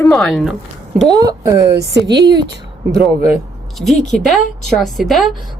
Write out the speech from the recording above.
Нормально, бо сивіють брови. Вік іде, час іде.